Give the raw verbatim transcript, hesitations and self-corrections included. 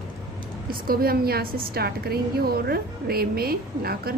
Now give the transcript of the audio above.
इसको भी हम यहाँ से स्टार्ट करेंगे और रे में लाकर।